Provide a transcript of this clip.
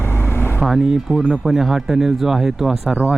आणि पूर्णपणे हा टनेल जो आहे तो असा रॉ.